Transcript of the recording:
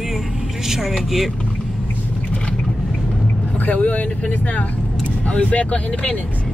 Just trying to get. Okay, we on Independence now. Are we back on Independence?